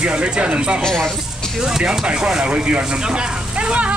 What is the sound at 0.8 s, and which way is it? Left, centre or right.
Speech, centre.